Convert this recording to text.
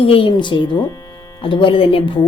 ചെയ്തു. അതുപോലെ തന്നെ.